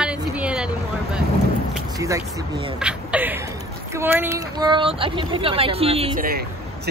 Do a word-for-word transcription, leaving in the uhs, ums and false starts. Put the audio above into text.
Not in C B N anymore, but she's like C B N. Good morning, world. I can pick up my keys. Today.